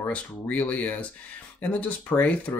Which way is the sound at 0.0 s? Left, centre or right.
Centre.